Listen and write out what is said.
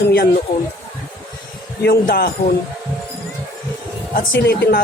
Yan noon. Yung dahon. At silipin.